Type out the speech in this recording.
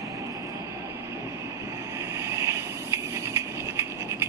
(no speech)